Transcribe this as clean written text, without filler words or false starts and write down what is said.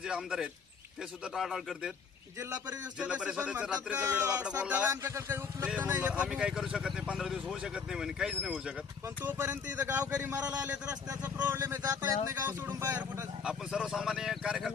जे आमदार आहेत ते सुद्धा टाळाटाळ करतात. जिल्हा परिषद जिल्हा परिषदेचा रात्रीचा वेळ वाकडा बोलला. आमच्याकडे काही उपलब्ध नाही. ते बोललं, आम्ही काही करू शकत नाही, 15 दिवस होऊ शकत नाही म्हणे, काहीच नाही होऊ शकत. पण तोपर्यंत इथं गावकरी मरायला आले तर रस्त्याचा प्रॉब्लेम आहे, जाता येत नाही गाव सोडून बाहेर कुठं. आपण सर्वसामान्य कार्यकर्ते.